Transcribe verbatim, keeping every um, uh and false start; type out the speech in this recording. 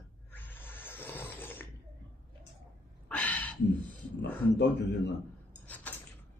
Ừ, nó không tốt cho xương rồi.